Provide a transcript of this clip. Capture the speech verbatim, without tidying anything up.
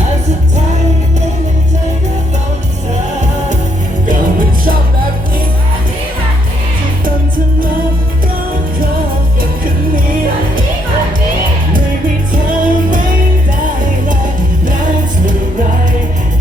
แต่สุดท้ายในใจก็ต้องเธอ ก็มันชอบแบบนี้ จะต้องทะเลาะก็ขอกับคนนี้ ไม่มีเธอไม่ได้เลยรักเท่าไร。